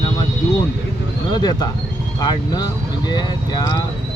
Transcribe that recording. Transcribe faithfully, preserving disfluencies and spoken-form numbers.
देऊन न देता काढणं म्हणजे त्या.